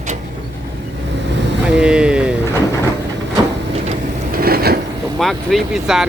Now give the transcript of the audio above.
นี่ มาร์คทรีปีศาจ